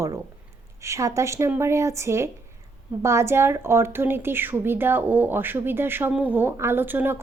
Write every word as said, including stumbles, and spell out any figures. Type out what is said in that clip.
করো। সাতাশ নম্বরে আছে, বাজার অর্থনীতির সুবিধা ও অসুবিধাসমূহ আলোচনা।